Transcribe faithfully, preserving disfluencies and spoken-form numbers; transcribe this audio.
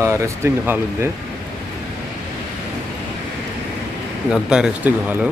Resting hall ఉంది, ఇదంతా resting hall.